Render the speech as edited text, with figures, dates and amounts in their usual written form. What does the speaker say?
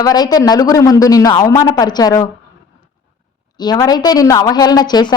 ఎవరైతే నలుగురి ముందు నిన్ను అవమానపరిచారో, ఎవరైతే నిన్ను అవహేళన చేశారో.